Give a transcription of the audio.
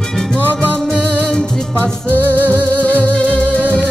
Novamente passei.